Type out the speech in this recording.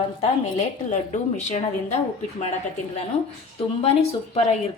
ಅಂತ ಮಿಲೆಟ್ ಲಡ್ಡು ಮಿಶ್ರಣದಿಂದ ಉಪ್ಪಿಟ್ಟು ಮಾಡಕತ್ತೀನಿ ನಾನು. ತುಂಬಾ ಸೂಪರಾಗಿರ್ತದೆ.